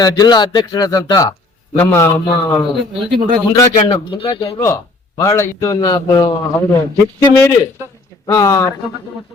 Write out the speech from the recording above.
ಜಿಲ್ಲಾ ಅಧ್ಯಕ್ಷರಾದಂತ ನಮ್ಮ ಮುನ್ರಾಜ್ ಅವರು ಬಹಳ ಇದನ್ನ ಅವರು ಶಕ್ತಿ ಮೀರಿ.